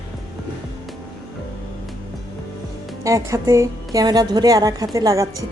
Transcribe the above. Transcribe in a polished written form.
এক হাতে ক্যামেরা ধরে আর এক হাতে লাগাচ্ছি।